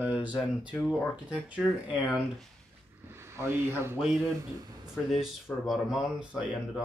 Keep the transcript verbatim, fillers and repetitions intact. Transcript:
Zen two architecture, and I have waited for this for about a month. I ended up